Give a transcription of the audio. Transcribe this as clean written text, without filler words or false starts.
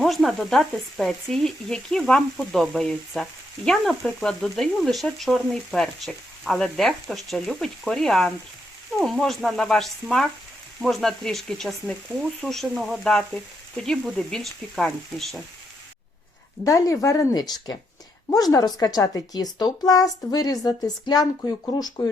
Можна додати спеції, які вам подобаються. Я, наприклад, додаю лише чорний перчик, але дехто ще любить коріандр. Ну, можна на ваш смак, можна трішки часнику сушеного дати, тоді буде більш пікантніше. Далі варенички. Можна розкачати тісто у пласт, вирізати склянкою, кружкою.